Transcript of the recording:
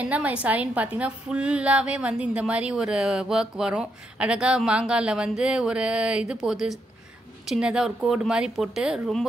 என்ன மாதிரி சாரின்னு பார்த்தீங்கன்னா ஃபுல்லாகவே வந்து இந்த மாதிரி ஒரு ஒர்க் வரும். அழகாக மாங்காயில் வந்து ஒரு இது போகுது, சின்னதாக ஒரு கோடு மாதிரி போட்டு ரொம்ப.